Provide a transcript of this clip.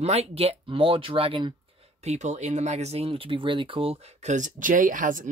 Might get more dragon people in the magazine, which would be really cool, because Jay has